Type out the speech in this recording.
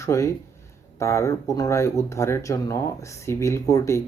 অবশ্যই তার পুনরায় উদ্ধারের জন্য সিভিল কোর্টে।